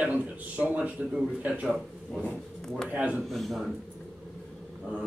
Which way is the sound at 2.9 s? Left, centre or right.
Right.